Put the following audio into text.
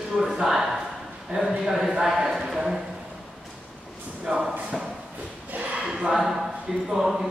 Two at a time. Evan, you gotta hit back at me, okay? Go. Keep trying. Keep going. Keep